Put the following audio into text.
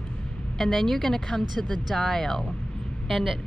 And then you're going to come to the dial, and it